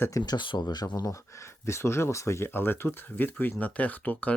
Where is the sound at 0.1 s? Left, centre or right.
Left.